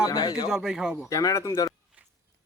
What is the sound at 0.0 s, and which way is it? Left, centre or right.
Speech, left.